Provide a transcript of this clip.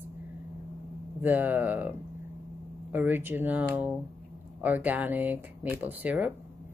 The original organic maple syrup.